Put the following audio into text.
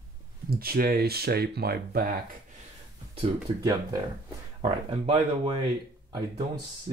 J-shape my back to get there. All right, and by the way, I don't see.